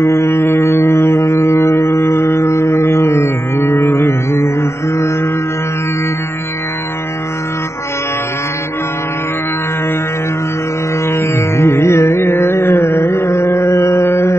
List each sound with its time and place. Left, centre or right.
0.0 s music: left
11.1 s music: left